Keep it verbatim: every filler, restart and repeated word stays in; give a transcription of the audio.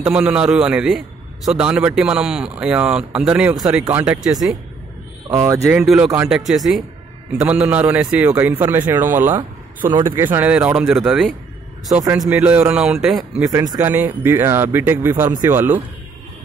ఎంతమంది ఉన్నారు అనేది. సో దాన్ని బట్టి మనం ఆ, అందరినీ ఒకసారి కాంటాక్ట్ చేసి, జేఎన్టీయూలో కాంటాక్ట్ చేసి ఇంతమంది ఉన్నారు అనేసి ఒక ఇన్ఫర్మేషన్ ఇవ్వడం వల్ల సో నోటిఫికేషన్ అనేది రావడం జరుగుతుంది. సో ఫ్రెండ్స్, మీలో ఎవరైనా ఉంటే మీ ఫ్రెండ్స్ కానీ be BTech B Pharmacy వాళ్ళు.